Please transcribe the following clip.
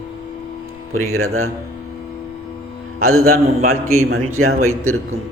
புரிகிறதா? அதுதான் உன் வாழ்க்கையை மகிழ்ச்சியாக வைத்திருக்கும்.